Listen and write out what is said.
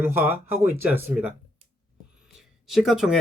하고 있지 않습니다. 시가총액.